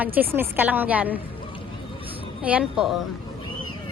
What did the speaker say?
Magchismis ka lang dyan. Ayan po, oh.